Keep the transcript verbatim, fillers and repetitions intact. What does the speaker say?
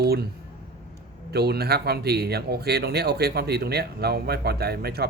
น จูนนะครับ ความถี่อย่างโอเค ตรงนี้โอเค ความถี่ตรงนี้เราไม่พอใจไม่ชอบ